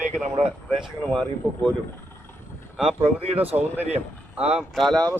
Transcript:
നമ്മുടെ പ്രദേശങ്ങൾ മാറിയപ്പോൾ പോലും ആ പ്രകൃതിയുടെ സൗന്ദര്യം, ആ കാലാവസ്ഥ.